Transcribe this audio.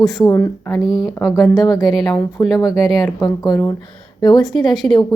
पुसून आणि गंध वगैरे लावून फुलं वगैरे अर्पण करून व्यवस्थित अशी देवपूजा.